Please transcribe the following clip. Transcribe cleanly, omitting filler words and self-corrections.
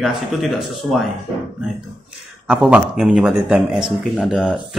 Itu tidak sesuai. Nah itu. Apa Bang yang menyebabkan TMS? Mungkin ada.